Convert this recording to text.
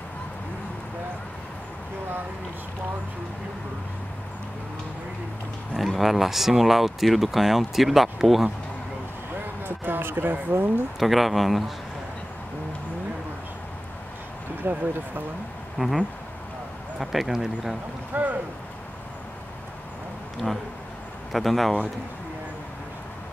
Uses that to kill out any sparks or embers that are remaining from the Ele vai lá simular o tiro do canhão, um tiro da porra. Tu estás gravando? Tô gravando. Uhum. Tu gravou ele falando? Uhum. Tá pegando ele gravando. Ó, tá dando a ordem.